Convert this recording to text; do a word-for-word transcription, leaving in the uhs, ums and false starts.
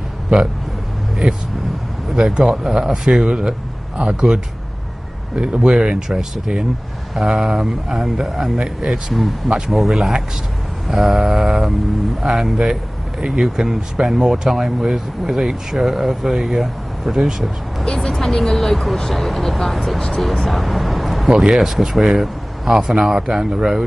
But if they've got a, a few that are good, that we're interested in, um, and and it's much more relaxed, um, and it, you can spend more time with with each uh, of the uh, producers. Is attending a local show an advantage to yourself? Well, yes, because we're half an hour down the road.